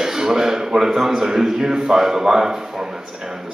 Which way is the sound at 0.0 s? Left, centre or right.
Centre.